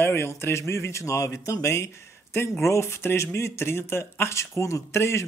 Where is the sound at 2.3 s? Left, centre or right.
Left.